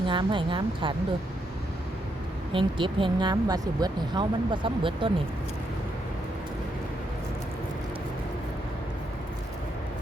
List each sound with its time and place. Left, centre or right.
0.1 s speech: right
2.5 s speech: right